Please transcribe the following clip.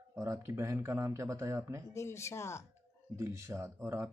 और आपकी बहन का नाम क्या बताया आपने? दिलशाद। दिलशाद। और आप?